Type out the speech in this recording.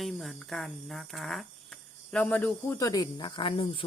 เหมือนกันนะคะ เรามาดูคู่ตัวเด่นนะคะ